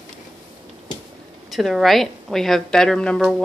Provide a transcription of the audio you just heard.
To the right, we have bedroom number